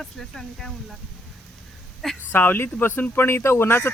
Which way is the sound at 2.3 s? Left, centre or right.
Left.